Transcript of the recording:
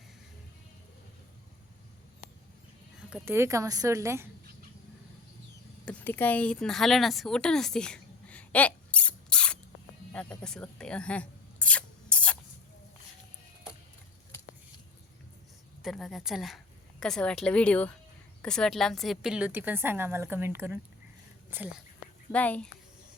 का ते रिकामं सोडलंय, पण ती काय इथनं हलणाच, उठणच ती. ए आता कसं बघते हां. तर बघा, चला, कसं वाटलं व्हिडिओ, कसं वाटलं आमचं हे पिल्लू, ती पण सांगा मला कमेंट करून. चला, बाय.